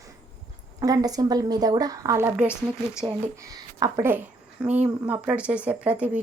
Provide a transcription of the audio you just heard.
గంట సింబల్ మీద కూడా ఆల్ అప్డేట్స్ని క్లిక్ చేయండి. అప్పుడే మేము అప్లోడ్ చేసే ప్రతి